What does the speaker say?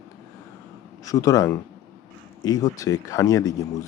সুতরাং এই হচ্ছে খানিয়াদিঘি মসজিদ।